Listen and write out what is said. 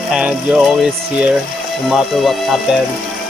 And you're always here, no matter what happened.